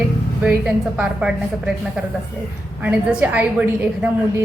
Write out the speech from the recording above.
वेळी त्यांचं पार पाडण्याचा प्रयत्न करत असते आणि जसे आई वडील एखाद्या मुली.